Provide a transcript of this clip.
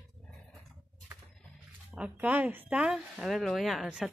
Acá está. A ver, lo voy a alzar.